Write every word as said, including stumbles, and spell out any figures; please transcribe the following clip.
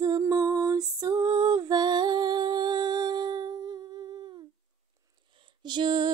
Mon sauveur. Je.